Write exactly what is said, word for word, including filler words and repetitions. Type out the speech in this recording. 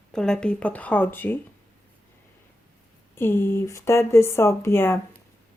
To lepiej podchodzi. I wtedy sobie.